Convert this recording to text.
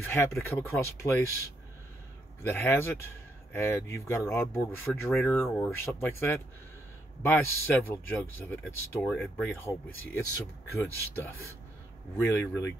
Happen to come across a place that has it, and you've got an onboard refrigerator or something like that, buy several jugs of it and store it and bring it home with you. It's some good stuff. Really, really